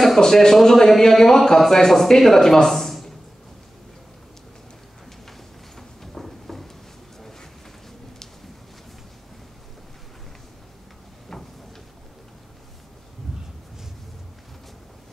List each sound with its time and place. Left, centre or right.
0.2 s speech: centre
5.8 s a sound: centre
7.2 s vehicle: centre